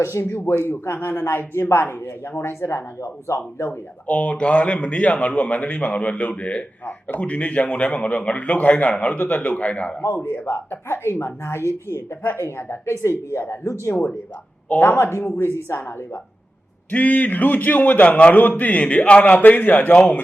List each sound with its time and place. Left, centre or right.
0.0 s speech: left
0.6 s speech: left
3.7 s speech: left
10.2 s speech: left
14.7 s a man's voice: left
15.2 s speech: left
16.9 s a man's voice: left